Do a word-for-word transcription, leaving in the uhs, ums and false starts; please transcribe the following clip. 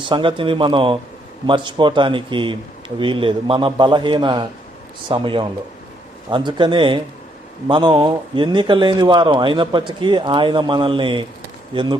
సంగతిని మనం మర్చిపోవటానికి వీల్లేదు మన బలహీన సమయంలో. అందుకనే మనం ఎన్నిక లేని వారం అయినప్పటికీ ఆయన మనల్ని ఎన్ను.